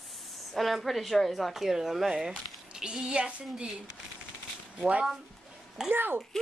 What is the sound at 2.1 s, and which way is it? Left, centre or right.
Speech, right.